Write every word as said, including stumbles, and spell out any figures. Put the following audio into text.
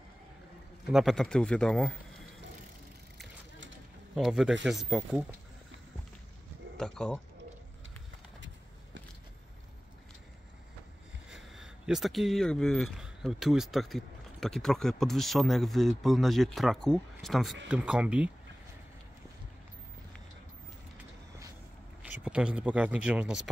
Napęd na tył wiadomo. O, wydech jest z boku. Tak o. Jest taki jakby, jakby tył jest taki, taki trochę podwyższony jak w Polonezie Trucku, czy tam w tym kombi. Czy potężny bagażnik, gdzie można spać.